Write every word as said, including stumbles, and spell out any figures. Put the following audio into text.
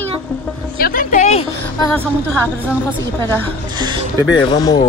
Eu tentei, mas elas são muito rápidas, eu não consegui pegar. Bebê, vamos...